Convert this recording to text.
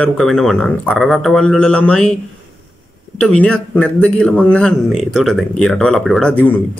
ගරුක වෙනවා නම් අර රටවල් වල ළමයිට විනයක් නැද්ද කියලා මං අහන්නේ. එතකොට දැන් ඒ රටවල් අපිට වඩා දියුණුයි.